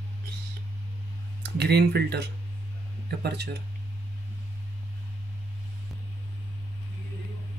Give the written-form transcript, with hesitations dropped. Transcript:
Green filter aperture.